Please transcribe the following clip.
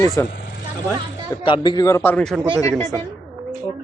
নিছেন? কাঠ বিক্রি করার পারমিশন কোথা থেকে নিছেন?